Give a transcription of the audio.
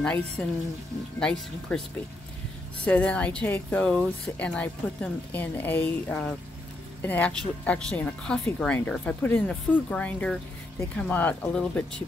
Nice and crispy. So then I take those and I put them in actually in a coffee grinder. If I put it in a food grinder, they come out a little bit too